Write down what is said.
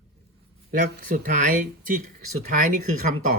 แล้วสุดท้ายที่สุดท้ายนี่คือคำตอบ